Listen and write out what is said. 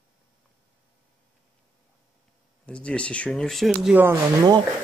Здесь еще не все сделано, но